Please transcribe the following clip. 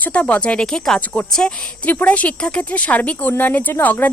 বজায় রেখে কাজ করছে। ত্রিপুরায় শিক্ষাক্ষেত্রে সার্বিক উন্নয়নের জন্য।